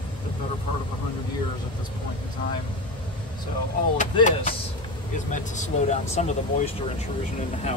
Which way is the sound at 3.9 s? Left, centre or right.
Left.